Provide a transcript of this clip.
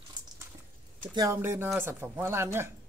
Tiếp theo em lên sản phẩm hoa lan nhé.